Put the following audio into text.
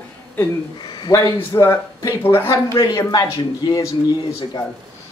in ways that people hadn't really imagined years and years ago.